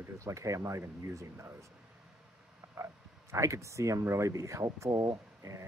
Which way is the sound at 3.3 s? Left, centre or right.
Right.